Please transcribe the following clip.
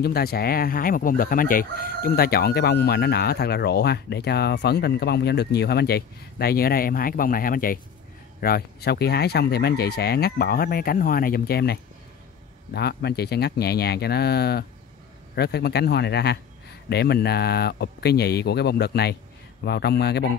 Chúng ta sẽ hái một cái bông đực ha mấy anh chị. Chúng ta chọn cái bông mà nó nở thật là rộ ha, để cho phấn trên cái bông cho nó được nhiều ha mấy anh chị. Đây, như ở đây em hái cái bông này ha mấy anh chị. Rồi sau khi hái xong thì mấy anh chị sẽ ngắt bỏ hết mấy cái cánh hoa này giùm cho em này. Đó, mấy anh chị sẽ ngắt nhẹ nhàng cho nó rớt hết mấy cánh hoa này ra ha, để mình ụp cái nhị của cái bông đực này vào trong cái bông.